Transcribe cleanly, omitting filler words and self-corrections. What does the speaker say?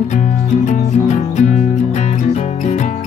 Just a little aside, little asterisk. I want to notice.